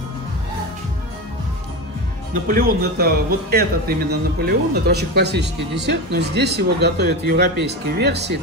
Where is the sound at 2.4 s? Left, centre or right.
Right.